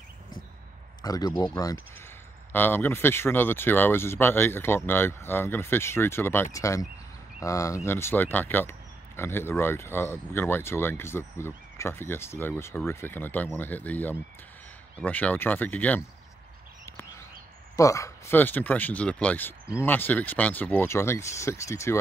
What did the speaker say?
Had a good walk round. I'm going to fish for another 2 hours. It's about 8 o'clock now. I'm going to fish through till about 10, and then a slow pack up and hit the road. We're going to wait till then because the traffic yesterday was horrific and I don't want to hit the rush hour traffic again. But first impressions of the place, massive expanse of water. I think it's 62